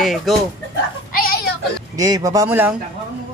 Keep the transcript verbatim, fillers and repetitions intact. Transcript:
Okay, go. Ay, ayoko. Okay, baba mo lang.